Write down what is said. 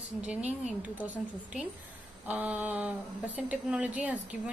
Engineering in 2015. Besant Technology has given